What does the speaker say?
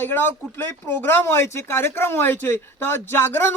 रायगडावर कुठलेही प्रोग्राम व्हायचे, कार्यक्रम व्हायचे, तर जागरण.